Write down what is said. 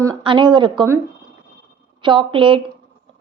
அனைவருக்கும் சாக்லேட்.